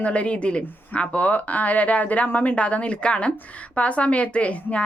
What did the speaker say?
എന്നുള്ള രീതിയിൽ. അപ്പോൾ രേവതിയുടെ അമ്മ മിണ്ടാതെ നിൽക്കാണ്. അപ്പോൾ ആ സമയത്ത് ഞാൻ